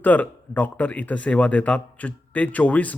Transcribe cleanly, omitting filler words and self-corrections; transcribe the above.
तर डॉक्टर इथं सेवा देतात. ते 24.